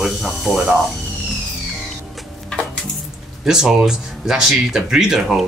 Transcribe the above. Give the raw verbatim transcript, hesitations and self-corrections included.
We're just gonna pull it off. This hose is actually the breather hose.